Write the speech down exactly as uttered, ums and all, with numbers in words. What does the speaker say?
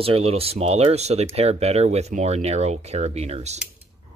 Are a little smaller, so they pair better with more narrow carabiners.